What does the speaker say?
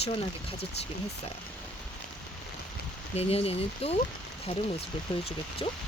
시원하게 가지치기를 했어요. 내년에는 또 다른 모습을 보여주겠죠?